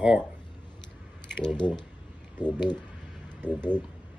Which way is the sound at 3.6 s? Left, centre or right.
Centre.